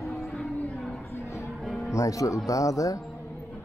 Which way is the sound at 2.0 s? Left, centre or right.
Left.